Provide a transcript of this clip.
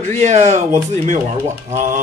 职业我自己没有玩过啊。